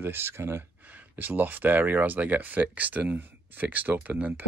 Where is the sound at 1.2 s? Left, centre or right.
Right.